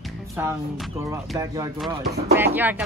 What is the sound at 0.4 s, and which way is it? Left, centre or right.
A woman's voice, centre.